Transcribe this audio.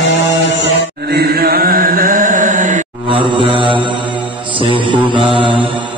Keluarga Syekhuna.